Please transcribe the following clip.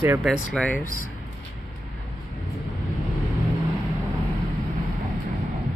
Their best lives.